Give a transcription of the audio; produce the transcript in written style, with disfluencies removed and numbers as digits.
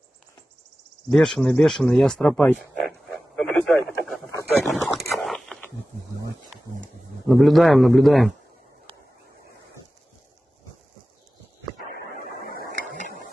Бешеный, бешеный, я стропа. Наблюдайте пока, наблюдайте. Наблюдаем, наблюдаем.